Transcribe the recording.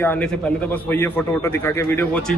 आने से पहले तो बस वही है, फोटो वोटो दिखा के वीडियो वो चीज।